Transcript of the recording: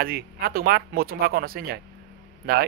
Gì? Automat, một trong ba con nó sẽ nhảy. Đấy.